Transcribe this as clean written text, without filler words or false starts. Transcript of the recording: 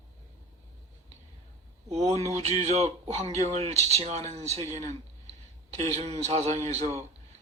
온 우주적 환경을 지칭하는 세계는 대순사상에서